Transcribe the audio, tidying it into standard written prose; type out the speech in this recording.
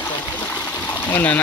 Una na.